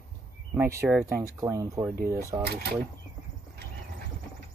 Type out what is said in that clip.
Make sure everything's clean before I do this, obviously.